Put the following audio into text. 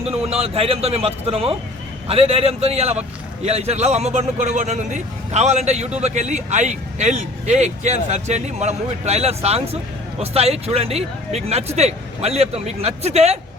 నువ్వు ఉన్న ధైర్యంతో మేము బతుకుతున్నాము. అదే ధైర్యంతో ఇలా ఇచ్చట్లో అమ్మబడును కొనబడును ఉంది. కావాలంటే యూట్యూబ్లోకి వెళ్ళి ILAK అని సెర్చ్ చేయండి. మన movie trailer songs వస్తాయి, చూడండి. మీకు నచ్చితే, మళ్ళీ చెప్తాం, మీకు నచ్చితే.